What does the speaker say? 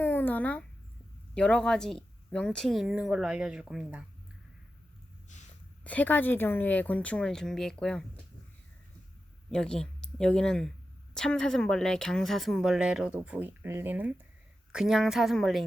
문어나 여러 가지 명칭이 있는 걸로 알려줄 겁니다. 세 가지 종류의 곤충을 준비했고요. 여기는 참사슴벌레, 강사슴벌레로도 불리는 그냥 사슴벌레.